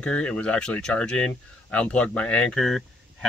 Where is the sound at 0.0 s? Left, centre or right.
Centre.